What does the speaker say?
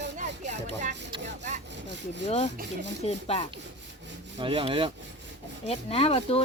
ก็กินเยอะกินมันชื่นปาก เอาเรื่องเอาเรื่อง เอ็ดนะประตู